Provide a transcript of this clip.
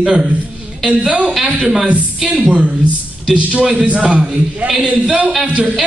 Earth. And though after my skin worms destroy this body, and though after